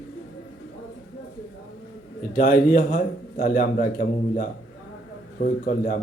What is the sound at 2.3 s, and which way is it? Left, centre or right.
A man's voice, left.